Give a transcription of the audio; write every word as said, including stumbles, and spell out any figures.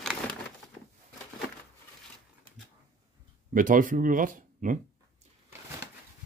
Metallflügelrad, ne?